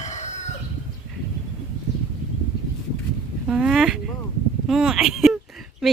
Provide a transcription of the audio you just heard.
มา โอ้ย